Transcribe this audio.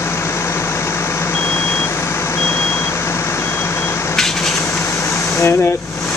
And at